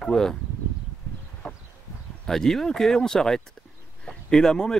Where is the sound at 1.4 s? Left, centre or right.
Centre.